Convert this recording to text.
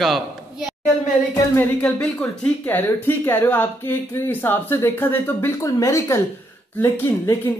आप। Miracle miracle, बिल्कुल ठीक कह रहे हो, ठीक कह रहे हो। आपके एक हिसाब से देखा जाए तो बिल्कुल मिरेकल, लेकिन।